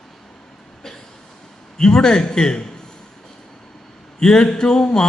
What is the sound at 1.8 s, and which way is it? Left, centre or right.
Speech, left.